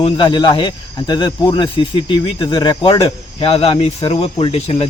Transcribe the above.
नोंद झालेलं आहे आणि त्याचं पूर्ण CCTV, त्याचं रेकॉर्ड हे आज आम्ही सर्व पोलीस स्टेशनला.